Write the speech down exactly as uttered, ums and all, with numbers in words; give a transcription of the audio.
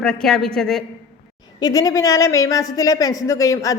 പ്രഖ്യാപിച്ചത്. ഇതിനു പിന്നാലെ മെയ് മാസത്തിലെ പെൻഷൻ തുകയും.